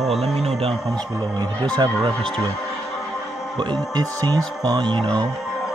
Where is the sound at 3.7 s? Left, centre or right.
Right.